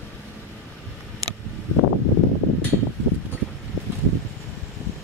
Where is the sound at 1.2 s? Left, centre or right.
Right.